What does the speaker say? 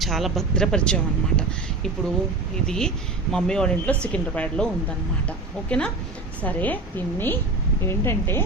చాలా భద్రపరిచాం అనమాట. ఇప్పుడు ఇది మమ్మీ వాళ్ళ ఇంట్లో సికింద్రాబాద్లో ఉందన్నమాట. ఓకేనా? సరే, దీన్ని ఏంటంటే